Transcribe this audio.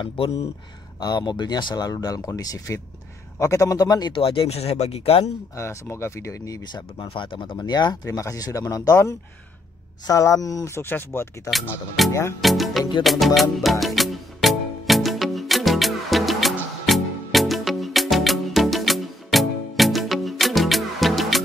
Pun mobilnya selalu dalam kondisi fit. Oke teman-teman, itu aja yang bisa saya bagikan. Semoga video ini bisa bermanfaat teman-teman ya. Terima kasih sudah menonton. Salam sukses buat kita semua teman-teman ya. Thank you teman-teman. Bye.